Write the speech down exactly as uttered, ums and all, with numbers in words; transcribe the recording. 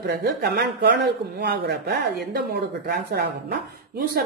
பிறகு command கர்னலுக்கு move ஆகுறப்ப அது எந்த மோடுக்கு ட்ரான்ஸ்ஃபர் ஆகும்னா யூசர்.